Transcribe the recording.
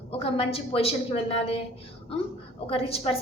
ఒక మంచి పొజిషన్కి వెళ్ళాలి, ఒక రిచ్ పర్సన్.